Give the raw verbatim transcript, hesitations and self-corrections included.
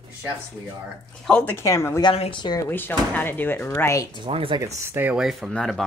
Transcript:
Chefs we are. Hold the camera. We gotta make sure we show them how to do it right. As long as I can stay away from that abomination.